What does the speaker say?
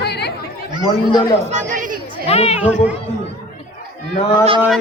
মণ্ডল মধ্যবর্তী নারায়ণ।